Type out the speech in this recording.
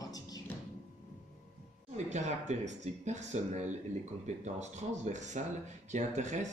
Pratique. Les caractéristiques personnelles et les compétences transversales qui intéressent.